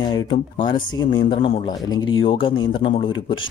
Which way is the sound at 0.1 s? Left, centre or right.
Centre.